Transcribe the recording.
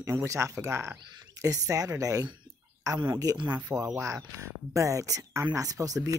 In which I forgot. It's Saturday. I won't get one for a while, but I'm not supposed to be